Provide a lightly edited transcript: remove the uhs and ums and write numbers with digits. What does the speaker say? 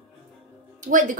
Wait, the